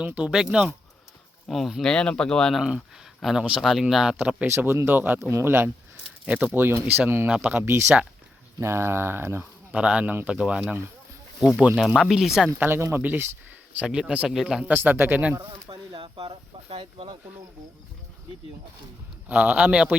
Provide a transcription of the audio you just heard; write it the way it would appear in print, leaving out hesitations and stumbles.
Yung tubig, no? Oh, ganyan ang paggawa ng ano kung sakaling natrap kayo sa bundok at umuulan. Ito po yung isang napakabisa na ano paraan ng paggawa ng kubo na mabilisan, talagang mabilis. Saglit na saglit lang. Tapos dadaganan. Paraan pa nila para kahit walang kulumbo, dito yung apoy. May apoy.